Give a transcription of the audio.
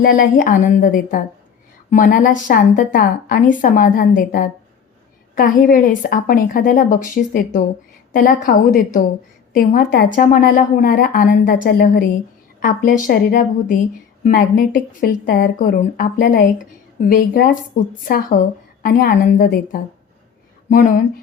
आपल्यालाही आनंद देतात, मनाला शांतता आणि समाधान देतात. काही वेळेस आपण एखाद्याला बक्षीस देतो, त्याला खाऊ देतो, तेव्हा त्याच्या मनाला होणाऱ्या आनंदाच्या लहरी आपल्या शरीराभोवती मॅग्नेटिक फील्ड तयार करून आपल्याला एक वेगळाच उत्साह आणि आनंद देतात. म्हणून.